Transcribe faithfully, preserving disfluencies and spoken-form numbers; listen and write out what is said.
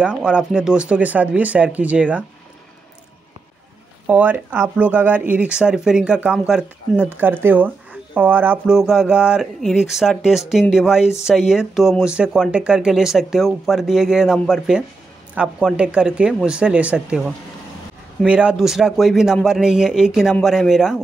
और अपने दोस्तों के साथ भी शेयर कीजिएगा। और आप लोग अगर e rickshaw repairing का काम कर करते हो और आप लोगों का अगर e rickshaw testing device चाहिए तो मुझसे कांटेक्ट करके ले सकते हो। ऊपर दिए गए नंबर पे आप कांटेक्ट करके मुझसे ले सकते हो। मेरा दूसरा कोई भी नंबर नहीं है, एक ही नंबर है मेरा।